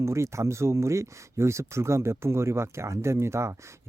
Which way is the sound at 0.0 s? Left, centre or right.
Right.